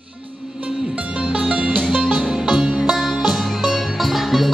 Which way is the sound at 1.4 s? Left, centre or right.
Right.